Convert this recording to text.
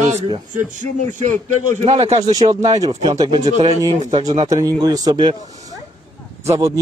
Wyspie. Przetrzymał się od tego, że... No ale każdy się odnajdzie, bo w piątek będzie trening, także na treningu już sobie zawodnicy.